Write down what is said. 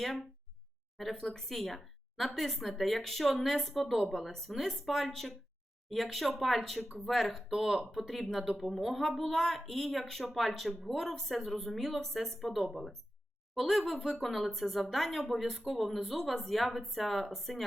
Рефлексія. Натиснете, якщо не сподобалось, вниз пальчик, якщо пальчик вверх, то потрібна допомога була, і якщо пальчик вгору, все зрозуміло, все сподобалось. Коли ви виконали це завдання, обов'язково внизу у вас з'явиться синя.